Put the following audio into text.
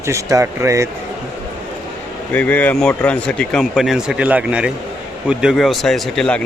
Starter आहेत, वेगवेगळ्या मोटरांसाठी, कंपन्यांसाठी लागणारे, उद्योग व्यवसायासाठी लागणारे.